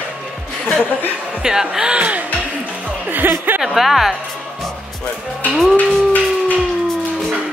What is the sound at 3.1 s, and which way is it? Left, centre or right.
Speech, right.